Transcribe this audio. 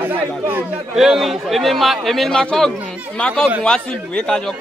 Erin èmi máa kọ́ gùn wá sílùú èkájọ.